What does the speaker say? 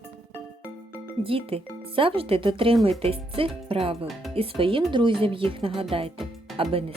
Діти, завжди дотримуйтесь цих правил і своїм друзям їх нагадайте, аби не